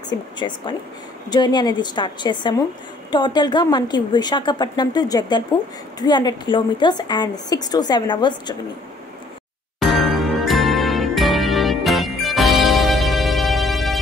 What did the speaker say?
Book చేసుకొని journey అనేది start చేసాము. టోటల్గా మనకి Visakhapatnam to Jagdalpur 300 kilometers and 6 to 7 hours journey.